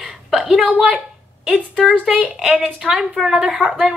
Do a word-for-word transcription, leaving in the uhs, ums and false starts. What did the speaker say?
But you know what? It's Thursday and it's time for another Heartland.